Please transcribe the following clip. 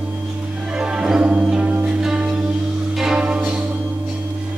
(no speech)